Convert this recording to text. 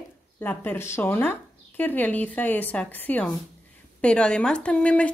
La persona que realiza esa acción. Pero además también me